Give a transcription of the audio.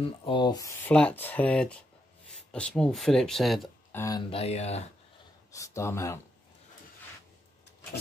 Of flathead, a small Phillips head and a star mount.